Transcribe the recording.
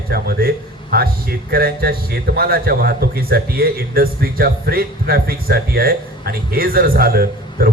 याच्यामध्ये हा शेतकऱ्यांच्या शेतमालाच्या वाहतुकीसाठी आहे, इंडस्ट्रीच्या फ्रेट ट्रॅफिकसाठी आहे आणि हे जर झालं तर.